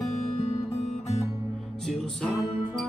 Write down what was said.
Dịu dàng.